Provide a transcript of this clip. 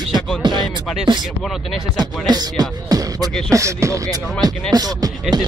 Y ya contrae, me parece que vos no tenés esa coherencia. Porque yo te digo que es normal que en esto este